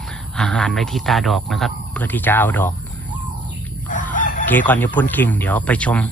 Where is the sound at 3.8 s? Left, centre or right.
Left.